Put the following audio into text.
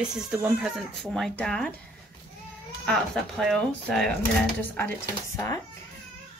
This is the one present for my dad out of that pile, so I'm gonna just add it to the sack.